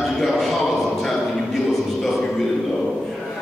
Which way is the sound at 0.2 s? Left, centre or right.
Centre.